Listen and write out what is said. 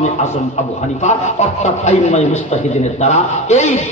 আজম আবু হানিফা, অর্থাৎ আইম্মায়ে মুজতাহিদিনের দ্বারা এই।